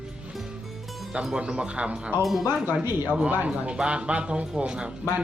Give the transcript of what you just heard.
ตำบลนมคำครับ เอาหมู่บ้านก่อนพี่เอาหมู่บ้านก่อน หมู่บ้านบ้านท้องโพงครับ บ้าน